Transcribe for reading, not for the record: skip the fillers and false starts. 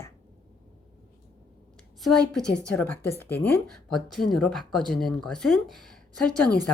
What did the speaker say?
Swipe 제스처로 바뀌었을 때는 버튼으로 바꿔주는 것은 설정에서.